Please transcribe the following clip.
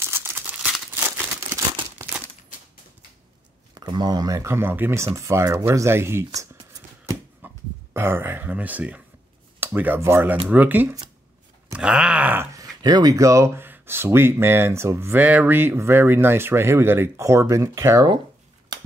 Come on, man. Come on. Give me some fire. Where's that heat? All right. Let me see. We got Varland rookie. Ah, here we go. Sweet, man. So very, very nice right here. We got a Corbin Carroll.